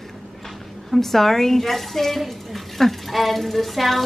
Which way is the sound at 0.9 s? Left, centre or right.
Centre.